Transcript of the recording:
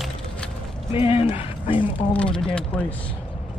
Man, I am all over the damn place.